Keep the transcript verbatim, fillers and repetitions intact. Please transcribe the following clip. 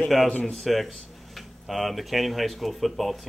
Two thousand six, um, the Canyon High School football team.